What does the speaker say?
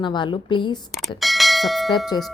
వాళ్ళు please subscribe చేసుకో.